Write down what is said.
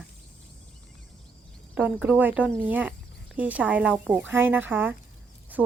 ต้นกล้วยต้นนี้พี่ชายเราปลูกให้นะคะ